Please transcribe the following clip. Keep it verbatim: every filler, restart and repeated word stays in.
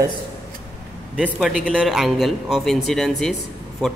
This particular angle of incidence is.